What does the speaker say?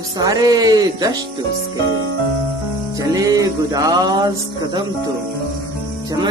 सारे दश्त उसके, चले गुदाज़ कदम तो चमन।